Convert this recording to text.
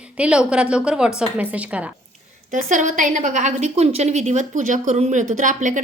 ते लवकरात लवकर व्हॉट्सअप मेसेज करा. तर सर्व ताईंना बघा अगदी कुंचन विधिवत पूजा करून मिळतो. तर आपल्याकडे.